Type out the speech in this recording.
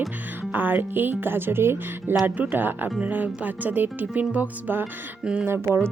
আর এই গাজরের লাড্ডুটা আপনারা বাচ্চাদের টিফিন বক্স বা বড়।